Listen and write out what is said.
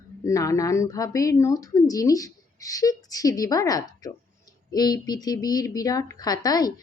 নানানভাবে নতুন জিনিস শিখছি দিবারাত্র। এই পৃথিবীর বিরাট খাতায়।